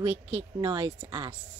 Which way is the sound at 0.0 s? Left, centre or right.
Right.